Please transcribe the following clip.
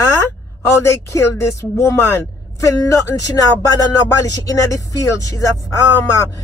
Huh? How they killed this woman. For nothing, she not bother nobody. She in the field. She's a farmer.